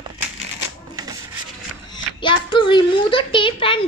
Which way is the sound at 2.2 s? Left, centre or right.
Centre.